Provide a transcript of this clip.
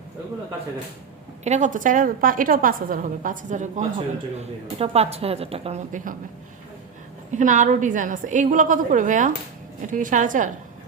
ওগুলো কাছাকাছি। এটা কত? 4,000, এটাও 5,000 হবে, 5,000-এর কম হবে। 5-6 হাজার টাকার মধ্যেই হবে। এটাও 5-6 হাজার টাকার মধ্যেই হবে। এখানে আরও ডিজাইন আছে। এইগুলো কত করে ভাইয়া? এটা কি 4.5?